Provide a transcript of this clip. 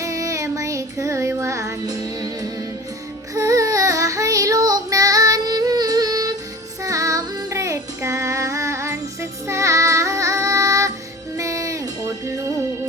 ไม่เคยหวั่น เพื่อให้ลูกนั้น สำเร็จการศึกษา แม่อดลู